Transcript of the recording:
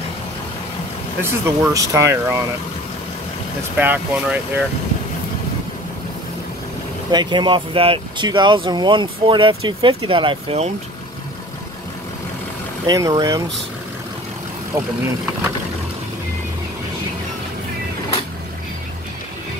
This is the worst tire on it. This back one right there. That came off of that 2001 Ford F-250 that I filmed. And the rims. Open.